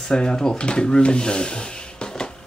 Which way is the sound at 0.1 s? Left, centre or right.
Centre.